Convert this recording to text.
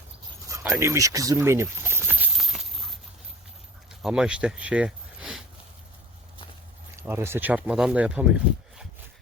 Annemiş kızım benim. Ama işte şeye, Ares'e çarpmadan da yapamıyor.